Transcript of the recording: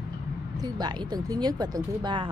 Thứ bảy tuần thứ nhất và tuần thứ ba.